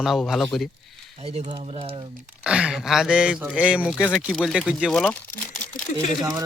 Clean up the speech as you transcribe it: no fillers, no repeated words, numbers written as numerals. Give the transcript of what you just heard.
বানাবো ভালো করে। এই দেখো আমরা। হ্যাঁ, এই মুকেশে কি বলতে খুঁজছে বলো। এই দেখো আমরা।